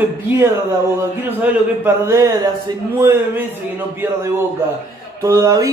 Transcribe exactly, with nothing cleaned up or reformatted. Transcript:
Que pierda Boca, quiero saber lo que es perder. Hace nueve meses que no pierde Boca. Todavía.